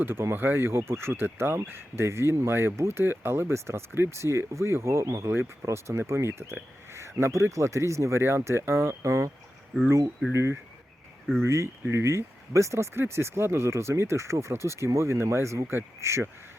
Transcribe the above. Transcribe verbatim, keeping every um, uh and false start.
Допомагає його почути там, де він має бути, але без транскрипції ви його могли б просто не помітити. Наприклад, різні варіанти un, un, loup, lu, lui, lui. Без транскрипції складно зрозуміти, що у французькій мові немає звука ч.